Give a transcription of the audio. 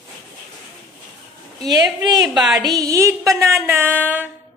Everybody eat banana.